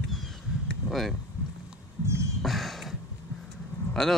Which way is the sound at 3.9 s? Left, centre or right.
Centre.